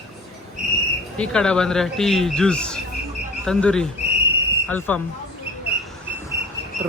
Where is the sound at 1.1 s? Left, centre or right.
Centre.